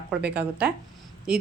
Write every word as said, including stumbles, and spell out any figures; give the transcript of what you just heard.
ಹಾಕ್ಕೊಳ್ಬೇಕಾಗುತ್ತೆ.